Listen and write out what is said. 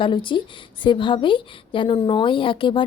লুচি, সেভাবেই যেন নয় একেবারে।